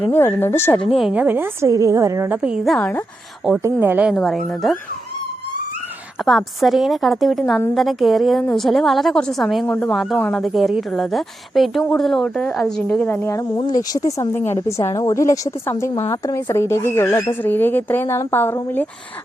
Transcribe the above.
വരുന്നുണ്ട്. ശരണി കഴിഞ്ഞാൽ പിന്നെ ശ്രീരേഖ വരുന്നുണ്ട്. അപ്പോൾ ഇതാണ് വോട്ടിംഗ് നില എന്ന് പറയുന്നത്. അപ്പോൾ അപ്സരേനെ കടത്തിവിട്ട് നന്ദന കയറിയതെന്ന് വെച്ചാൽ വളരെ കുറച്ച് സമയം കൊണ്ട് മാത്രമാണ് അത് കയറിയിട്ടുള്ളത്. അപ്പോൾ ഏറ്റവും കൂടുതൽ വോട്ട് അത് ജിന്റോയ്ക്ക് തന്നെയാണ്. 3 ലക്ഷത്തി സംതിങ് അടുപ്പിച്ചാണ്. 1 ലക്ഷത്തി സംതിങ് മാത്രമേ ശ്രീരേഖയ്ക്കുള്ളൂ. അപ്പോൾ ശ്രീരേഖ ഇത്രയും നാളും പവർ റൂമിൽ